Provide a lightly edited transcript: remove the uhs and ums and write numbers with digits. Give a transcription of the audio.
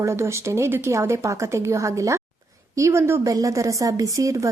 ಅಷ್ಟೇನೆ, ಇದಕ್ಕೆ ಯಾವುದೇ ಪಾಕ ತೆಗೆಯೋ ಹಾಗಿಲ್ಲ. ಈ ಒಂದು ಬೆಲ್ಲದ ರಸ ಬಿಸಿ ಇರುವ.